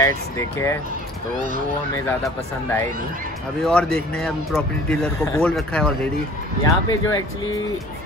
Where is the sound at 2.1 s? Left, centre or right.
Centre.